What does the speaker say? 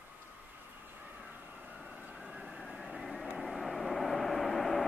(no speech)